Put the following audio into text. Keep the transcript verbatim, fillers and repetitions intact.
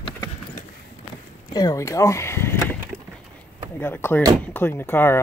There we go. I gotta clear clean the car.